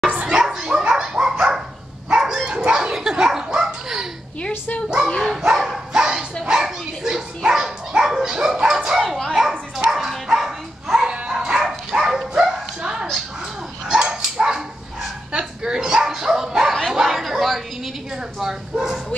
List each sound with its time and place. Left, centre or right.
0.1 s dog: right
0.4 s dog: centre
2.9 s slap: centre
4.4 s dog: left
5.0 s bow-wow: centre
5.4 s dog: centre
9.5 s bow-wow: centre
13.8 s dog: centre
16.9 s chatter: centre
18.4 s bow-wow: centre